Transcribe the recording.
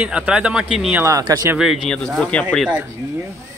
Atrás da maquininha lá, caixinha verdinha dos boquinha preta.